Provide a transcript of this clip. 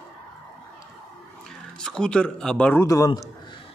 Скутер оборудован.